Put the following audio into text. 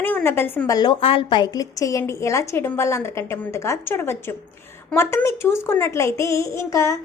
ఉన్న bell సింబల్లో all పై click చేయండి. ఇలా చేయడం వల్ల అందరికంటే ముందుగా చూడవచ్చు. మొత్తం మీరు చూసుకున్నట్లయితే ఇంకా.